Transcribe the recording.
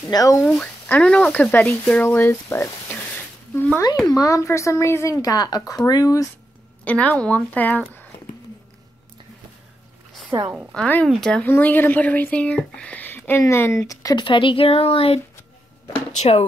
No, I don't know what Confetti Girl is, but my mom for some reason got a cruise, and I don't want that. So I'm definitely gonna put it right there. And then Confetti Girl I chose.